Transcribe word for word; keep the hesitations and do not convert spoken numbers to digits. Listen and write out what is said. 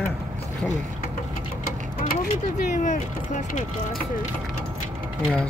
Yeah, it's coming. I hope it doesn't even crush my glasses. Yeah.